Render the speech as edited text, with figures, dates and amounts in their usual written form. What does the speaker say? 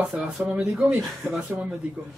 Ça va sûrement me dégommer. Ça va sûrement me dégommer.